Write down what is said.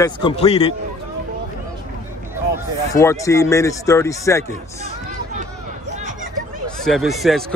That's completed. 14 minutes, 30 seconds. 7 sets.